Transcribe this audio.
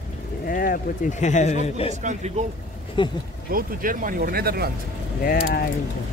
Yeah, Putin. It's not good this country. Go. Go to Germany or Netherlands. Yeah.